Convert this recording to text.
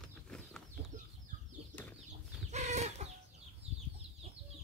(no speech)